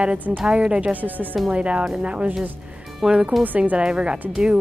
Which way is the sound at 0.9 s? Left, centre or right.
Right.